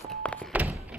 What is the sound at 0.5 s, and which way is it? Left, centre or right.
Thunk, centre.